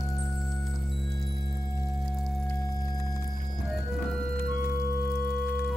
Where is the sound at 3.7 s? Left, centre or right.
Centre.